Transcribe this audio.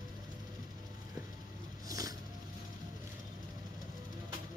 (no speech)